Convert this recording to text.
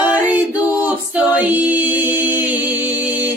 Старий дуб стоїть.